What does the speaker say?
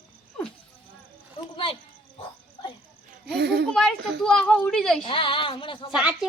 ફૂંક માર. હું ફૂંક મારીશ તો તું આખો ઉડી જઈશ. હા, હમણાં ખબર. સાચી.